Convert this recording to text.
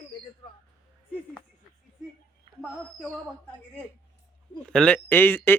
তাহলে এই।